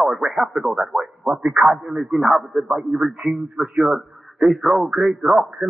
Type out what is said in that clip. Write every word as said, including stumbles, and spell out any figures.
Hours. We have to go that way. But the canyon is inhabited by evil jinns, monsieur. They throw great rocks and